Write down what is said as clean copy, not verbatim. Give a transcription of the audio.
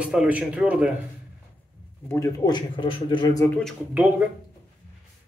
Сталь очень твердая, будет очень хорошо держать заточку долго.